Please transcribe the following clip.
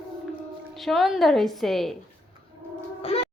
সুন্দর হয়েছে।